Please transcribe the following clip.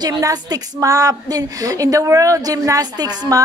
Gymnastics map. In the world gymnastics map.